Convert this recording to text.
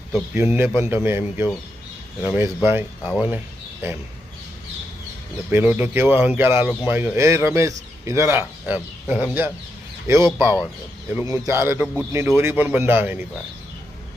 તો પ્યુનને પણ તમે એમ કહો, "રમેશભાઈ, આવો ને," એમ. એટલે પેલો તો કેવો અહંકાર આ લોકમાં આવી ગયો, "એ રમેશ, ઇધર આ," એમ, સમજ્યા? એવો પાવર એ લોકોનું ચાલે તો બૂટની દોરી પણ બંધાવે એની પાસે.